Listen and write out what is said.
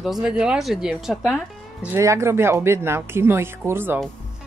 Dozvedela, že dievčatá, že jak robia objednávky mojich kurzov.